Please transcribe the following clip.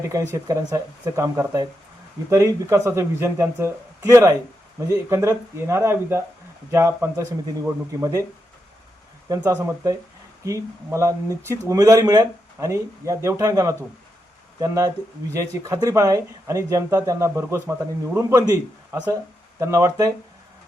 ठिकाणी शेतकऱ्यांचं काम करतायत. इतरही विकासाचं विजन त्यांचं क्लिअर आहे. म्हणजे एकंदरीत येणाऱ्या ज्या पंचायत समिती निवडणुकीमध्ये त्यांचं असं मत आहे की मला निश्चित उमेदवारी मिळेल आणि या देवठाण गणातून त्यांना विजयाची खात्री पण आहे आणि जनता त्यांना भरघोस मताने निवडून पण देईल असं त्यांना वाटतंय.